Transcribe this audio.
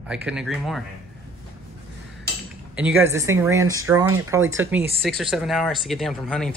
I couldn't agree more. And you guys, this thing ran strong. It probably took me 6 or 7 hours to get down from Huntington.